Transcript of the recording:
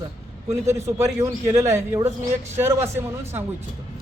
कुणीतरी सुपारी घेऊन केलेलं आहे, एवढंच मी एक शहरवासी म्हणून सांगू इच्छितो.